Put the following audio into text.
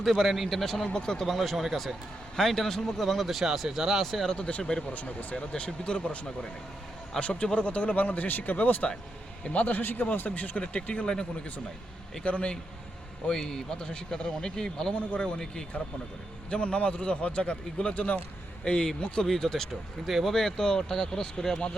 বলতে পারেন ইন্টারন্যাশনাল বক্তা তো বাংলাদেশে অনেক আছে। হ্যাঁ, ইন্টারন্যাশনাল বক্তা বাংলাদেশে আছে, যারা আছে এরা তো দেশের বাইরে পড়াশোনা করছে, এরা দেশের ভিতরে পড়াশোনা করে নাই। আর সবচেয়ে বড় কথা হলো বাংলাদেশের শিক্ষা ব্যবস্থায়, এই মাদ্রাসা শিক্ষা ব্যবস্থা বিশেষ করে টেকনিক্যাল লাইনে কোনো কিছু নাই। এই কারণেই ওই মাদ্রাসা শিক্ষাটা অনেকেই ভালো মনে করে, অনেকেই খারাপ মনে করে। যেমন নামাজ, রোজা, হজ, জাকাত এগুলোর জন্য এই মুক্তবি যথেষ্ট, কিন্তু এভাবে এত টাকা খরচ করে মাদ্রাসা।